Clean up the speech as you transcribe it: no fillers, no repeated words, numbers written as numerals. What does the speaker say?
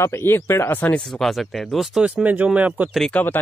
आप एक पेड़ आसानी से सुखा सकते हैं। दोस्तों इसमें जो मैं आपको तरीका बताने